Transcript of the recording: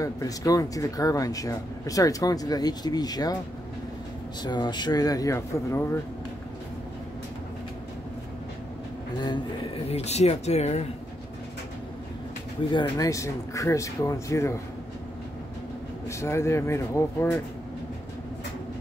But it's going through the carbine shell. Or sorry, it's going through the HDB shell. So I'll show you that here. I'll flip it over. And then you can see up there, we got it nice and crisp going through the side there. I made a hole for it.